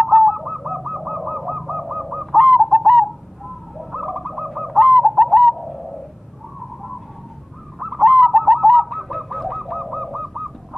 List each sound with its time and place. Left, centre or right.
0.0 s bird: centre
7.8 s bird: centre